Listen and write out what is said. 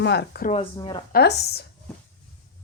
Мерк, розмір S.